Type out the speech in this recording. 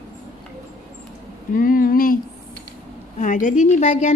Ni. Jadi ni bahagian.